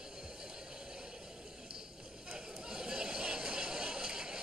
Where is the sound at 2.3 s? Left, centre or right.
Right.